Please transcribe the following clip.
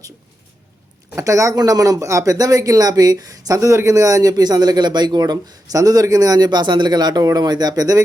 అట్లా కాకుండా మనం ఆ పెద్ద వెహికల్ని ఆపి సందు దొరికింది కదా అని చెప్పి సందులోకి వెళ్ళి బైక్ పోవడం, సందు దొరికింది కదా అని చెప్పి ఆ సందులోకి వెళ్ళి ఆటో పోవడం అయితే ఆ పెద్ద.